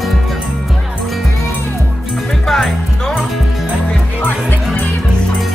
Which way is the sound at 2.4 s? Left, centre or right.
Centre.